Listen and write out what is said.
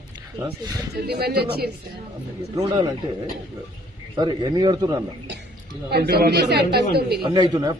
ఆ? కొద్ది మంది వచ్చారు సార్. ఎట్లా ఉండాలంటే, సరే, ఎన్ని కడుతున్నా అన్న? 19 సార్, 19. అన్ని అవుతున్నాయా?